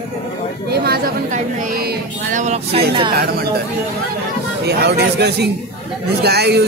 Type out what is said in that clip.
हे माझा पण काढ नाही, माझा ब्लॉग. याचं काढ म्हणतात. हे how disgusting this guy.